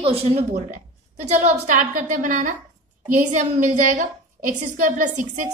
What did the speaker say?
Question में बोल रहा है। तो चलो अब स्टार्ट करते हैं बनाना। यही से हमें मिल जाएगा x square plus 6x।